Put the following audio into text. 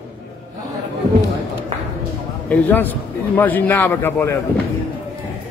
Ele já imaginava que a bola ia vir.